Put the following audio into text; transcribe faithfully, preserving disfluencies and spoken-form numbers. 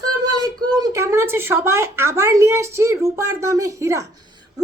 আসসালামু আলাইকুম, কেমন আছে সবাই? আবার নিয়ে আসছি রূপার দামে হীরা।